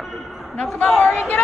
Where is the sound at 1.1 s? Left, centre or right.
Left.